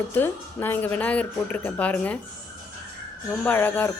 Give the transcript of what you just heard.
நான் இங்கே விநாயகர் போட்டிருக்கேன் பாருங்கள், ரொம்ப அழகாக இருக்கும்.